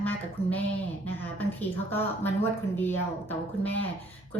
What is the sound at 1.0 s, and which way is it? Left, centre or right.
A woman's voice, centre.